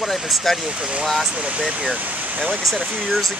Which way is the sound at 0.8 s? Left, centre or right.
Right.